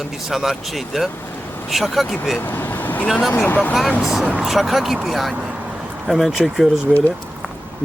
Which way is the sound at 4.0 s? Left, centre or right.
Centre.